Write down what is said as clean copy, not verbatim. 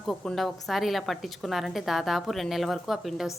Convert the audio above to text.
అనుకోకుండా ఒకసారి ఇలా పట్టించుకున్నారంటే దాదాపు 2 నెలల వరకు ఆ పిండి వస్తుంది.